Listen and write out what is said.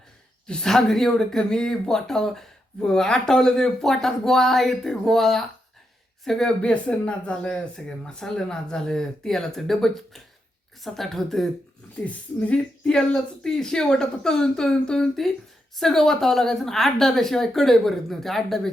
ती सांगून एवढं कमी बोटावर आठवलं तरी पोटात गोळा येतोय गोळा. सगळं बेसन नाच झालं, सगळं मसाला नाच झालं, तेलाचं डबं 7-8 होतं ते, म्हणजे तेलाचं ती शेवट आता तळून तळून तळून ती सगळं वाटावं लागायचं आणि 8 डब्याशिवाय कढई भरत नव्हते, 8 डब्याची.